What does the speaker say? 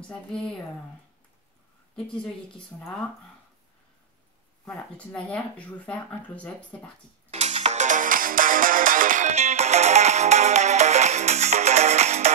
Vous avez les petits œillets qui sont là. Voilà, de toute manière, je vais vous faire un close-up, c'est parti.